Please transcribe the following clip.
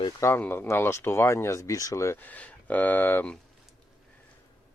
Екран, налаштування, збільшили.